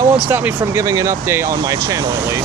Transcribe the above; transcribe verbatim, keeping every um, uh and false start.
That won't stop me from giving an update on my channel, at least.